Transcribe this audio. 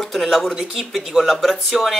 Molto nel lavoro d'equipe e di collaborazione.